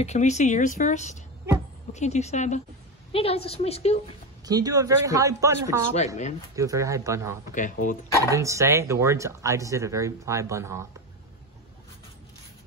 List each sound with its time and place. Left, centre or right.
0.0 s speech: left
4.5 s speech: centre
7.5 s speech: left
8.2 s speech: centre